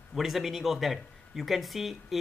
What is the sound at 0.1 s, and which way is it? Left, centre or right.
Speech, centre.